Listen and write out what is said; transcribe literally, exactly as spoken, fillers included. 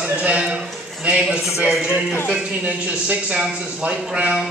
Ten, name Mister Bear Junior, fifteen inches, six ounces, light brown.